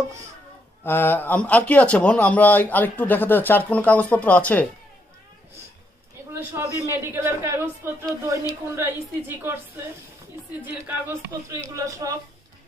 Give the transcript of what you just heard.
আর কি আছে বোন? আমরা আরেকটু দেখাতে যাচ্ছি, আর কোনো কাগজপত্র আছে? এগুলো সবই মেডিকেলের কাগজপত্র, দৈনিক ওনরা ইসিজি করছে, ইসিজির কাগজপত্র এগুলো সব।